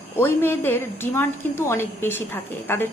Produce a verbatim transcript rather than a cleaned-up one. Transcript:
ওই মেয়েদের ডিমান্ড কিন্তু অনেক বেশি থাকে, তাদের।